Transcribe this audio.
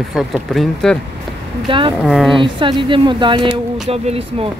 Fotoprinter. Da, i sad idemo dalje, dobili smo.